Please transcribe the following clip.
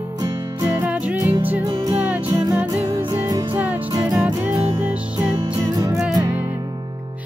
Did I drink too much? Am I losing touch? Did I build this ship to wreck?